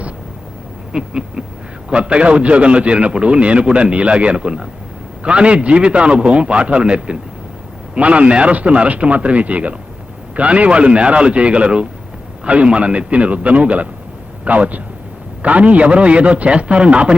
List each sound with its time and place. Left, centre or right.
0.9 s a man's voice: right